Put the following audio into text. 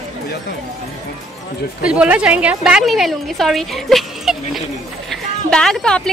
कुछ बोलना चाहेंगे आप? बैग नहीं मैं लूँगी, सॉरी। बैग तो आप।